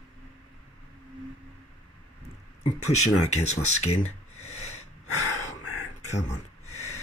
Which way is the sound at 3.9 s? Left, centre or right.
Left.